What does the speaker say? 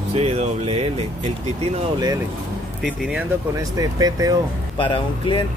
Sí, doble L, el titino doble L. Titineando con este PTO para un cliente.